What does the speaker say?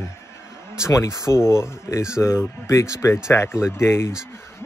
24. It's a big spectacular days.